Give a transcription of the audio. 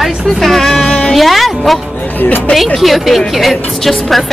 Yeah. Oh, thank you, thank you. It's just perfect.